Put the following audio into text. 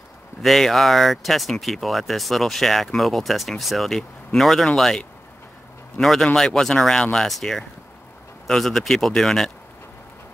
They are testing people at this little shack, mobile testing facility. Northern Light. Northern Light wasn't around last year. Those are the people doing it.